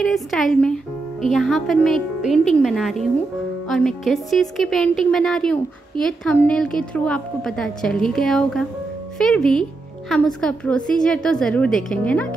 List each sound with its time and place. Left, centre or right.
0.0 s speech: centre